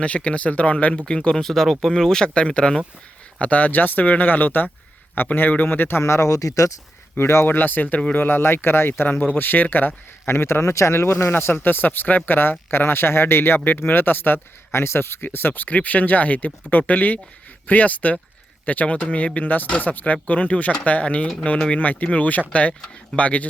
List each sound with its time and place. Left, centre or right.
0.0 s speech: left
3.3 s speech: left
6.0 s speech: left
7.2 s speech: left
7.4 s speech: left
10.2 s speech: left
11.3 s speech: left
12.4 s speech: left
14.7 s speech: left